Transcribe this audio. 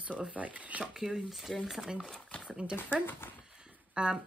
Sort of like shock you into doing something different.